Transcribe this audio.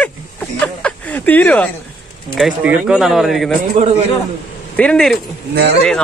തീരുവാ guys, തീർക്കുമെന്നാണ് പറഞ്ഞിരിക്കുന്നത്. തീരും തീരും.